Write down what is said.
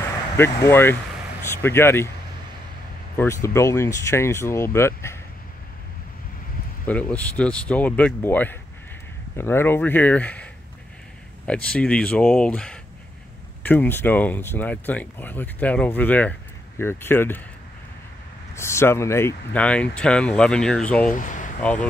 Big Boy Spaghetti. Of course, the building's changed a little bit, but it was still a Big Boy. And right over here, I'd see these old tombstones, and I'd think, boy, look at that over there. You're a kid, 7, 8, 9, 10, 11 years old. All those.